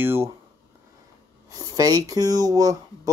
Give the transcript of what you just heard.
Faku.